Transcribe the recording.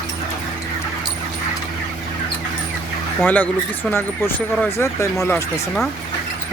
ময়লাগুলো কিছুক্ষণ আগে পরিষ্কার করা হয়েছে, তাই ময়লা আসতেছে না।